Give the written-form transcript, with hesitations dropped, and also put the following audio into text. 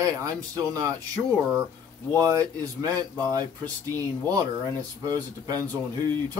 I'm still not sure what is meant by pristine water, and I suppose it depends on who you talk.